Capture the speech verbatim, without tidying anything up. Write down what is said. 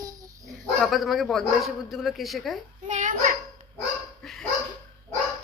পাপা, তোমাকে বদমাইশি বুদ্ধিগুলো কে শেখায়?